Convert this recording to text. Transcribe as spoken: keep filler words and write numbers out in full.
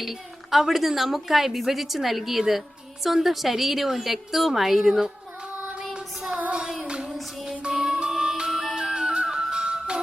അവിടുന്ന് നമുക്കായി വിഭജിച്ചു നൽകിയത് സ്വന്തം ശരീരവും രക്തവുമായിരുന്നു. സായുജ്യമേ.